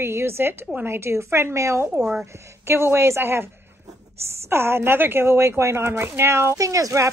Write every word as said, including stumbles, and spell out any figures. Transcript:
Use it when I do friend mail or giveaways. I have uh, another giveaway going on right now. Thing is wrapped.